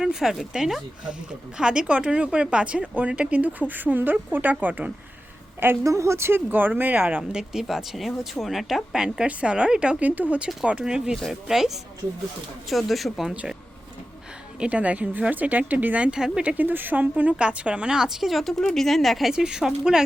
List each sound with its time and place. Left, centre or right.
0.0 s speech: centre; by 4.9 s right
5.8 s a woman's voice: right
6.5 s speech: right
7.5 s a woman's voice: centre
9.0 s speech: centre
10.0 s a woman's voice: right; by 13.3 s centre
14.6 s speech: right
16.6 s speech: right
17.3 s a woman's voice: right; by 19.3 s centre
19.3 s speech: centre